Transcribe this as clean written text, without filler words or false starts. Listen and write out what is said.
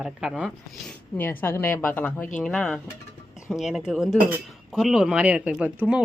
காணோம். சகுனையை பார்க்கலாம், ஓகேங்களா? எனக்கு வந்து குரல் ஒரு மாதிரியா இருக்கும். இப்போ தும்ம.